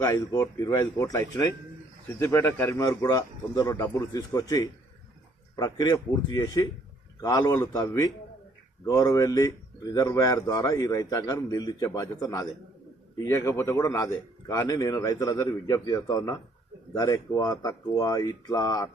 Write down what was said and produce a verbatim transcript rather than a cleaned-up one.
ఐదు కోట్లు ఇరవై ఐదు కోట్లు వచ్చినాయి. సిద్దిపేట, కరీంనగర్ కూడా తొందరలో డబ్బులు తీసుకొచ్చి ప్రక్రియ పూర్తి చేసి కాలువలు తవ్వి గౌరవెల్లి రిజర్వాయర్ ద్వారా ఈ రైతాంగానికి నీళ్ళు ఇచ్చే బాధ్యత నాదే. ఇయ్యకపోతే కూడా నాదే. కానీ నేను రైతులందరికీ విజ్ఞప్తి చేస్తా ఉన్నా, ధర ఎక్కువ తక్కువ ఇట్లా.